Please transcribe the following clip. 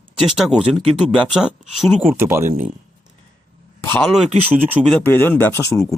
চেষ্টা করছেন কিন্তু ব্যবসা শুরু করতে পারেননি, ভালো একটি সুযোগ সুবিধা পেয়ে যাবেন ব্যবসা শুরু করতে।